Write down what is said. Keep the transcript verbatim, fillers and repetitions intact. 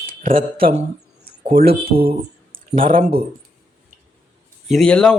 இரத்தம், கொழுப்பு, நரம்பு இது எல்லாம்.